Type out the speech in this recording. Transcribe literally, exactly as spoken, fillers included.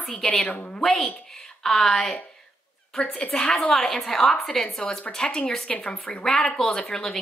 Get it awake. Uh, it has a lot of antioxidants, so it's protecting your skin from free radicals if you're living